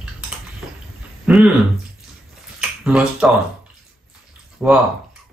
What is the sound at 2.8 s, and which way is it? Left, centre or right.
Finger snapping, centre.